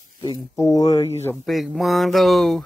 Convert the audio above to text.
Big boy, he's a big mondo.